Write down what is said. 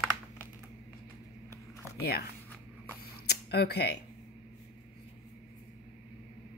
Yeah. Okay.